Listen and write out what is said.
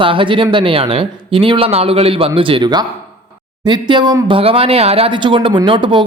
സാഹചര്യം തന്നെയാണ് ഇനിയുള്ള നാളുകളിൽ വന്നു ചേരുക. നിത്യവും ഭഗവാനെ ആരാധിച്ചുകൊണ്ട് മുന്നോട്ടു.